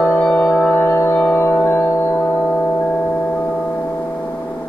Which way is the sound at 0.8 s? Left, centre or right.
Left.